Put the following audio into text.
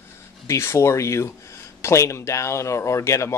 before you plane them down or get them